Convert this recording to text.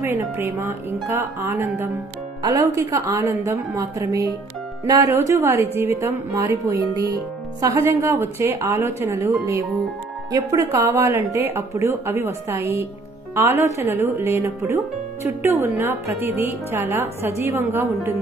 ప్రేమ ఇంకా ఆనందం, అలౌకిక ఆనందం మాత్రమే. నా రోజువారీ జీవితం మారిపోయింది. సహజంగా వచ్చే ఆలోచనలు లేవు. ఎప్పుడు కావాలంటే అప్పుడు అవి వస్తాయి. ఆలోచనలు లేనప్పుడు చుట్టూ ఉన్న ప్రతిదీ చాలా సజీవంగా ఉంటుంది.